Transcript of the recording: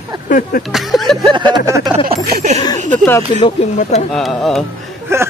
Natapilok yung mata. Oo.